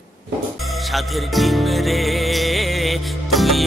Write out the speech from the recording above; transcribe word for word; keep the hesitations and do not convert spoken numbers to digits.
সাধের ডিম রে তুই।